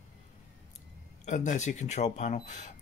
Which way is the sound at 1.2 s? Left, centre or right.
Left.